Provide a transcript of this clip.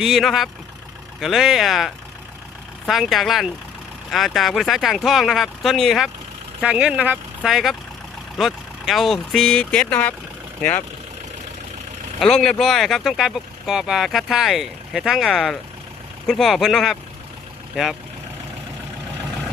ดีเนาะครับ ก็เลย สั่งจากร้าน จากบริษัทช่างท่องนะครับตัวนี้ครับช่างเงินนะครับ ใส่กับ รถ LC7 นะครับนี่ครับ เอาลงเรียบร้อยครับต้องการประกอบคัดท้ายให้ทั้ง คุณพ่อเพิ่นเนาะครับ นี่ครับ